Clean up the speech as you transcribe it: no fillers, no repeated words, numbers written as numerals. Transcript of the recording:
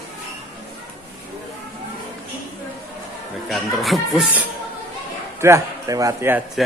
Meganthropus. Dah, lewati aja.